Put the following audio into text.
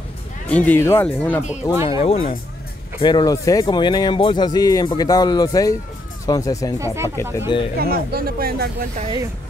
Individuales, una de una. Pero los seis, como vienen en bolsa así, empaquetados los seis, son 60 paquetes de... Ajá. ¿Dónde pueden dar vuelta ellos?